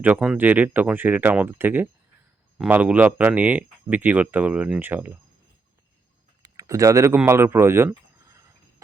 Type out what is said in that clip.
যখন যে রেট তখন সেই রেটে আমাদের থেকে মালগুলো আপনারা নিয়ে বিক্রি করতে পারবেন ইনশাআল্লাহ। তো যাদের এরকম মালের প্রয়োজন।